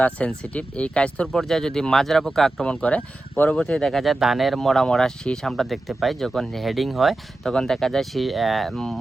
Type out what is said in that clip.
Sensitive. এই কাইস্তর পর্যায়ে যদি মাজরা পোকা আক্রমণ করে, পরবর্তীতে দেখা যায় ধানের মরা মরা শীষ আমরা দেখতে পাই। যখন হেডিং হয় তখন দেখা যায়।